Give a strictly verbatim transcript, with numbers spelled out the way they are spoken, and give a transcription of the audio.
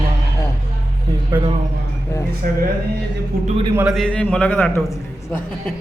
हां. हे पहिला मामा, हे सगळ्यांनी जे फोटो बिटी मला ते जे मुलाखत आठवती.